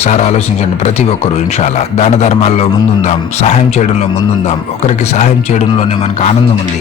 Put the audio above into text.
Sir ఆలోచించండి ప్రతి ఒక్కరూ. ఇన్షాల్లా దాన ధర్మాల్లో ముందుందాం, సహాయం చేయడంలో ముందుందాం. ఒకరికి సహాయం చేయడంలోనే మనకు ఆనందం ఉంది.